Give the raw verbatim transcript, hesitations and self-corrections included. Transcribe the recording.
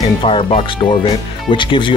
and firebox door vent, which gives you